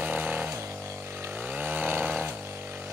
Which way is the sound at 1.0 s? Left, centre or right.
Right.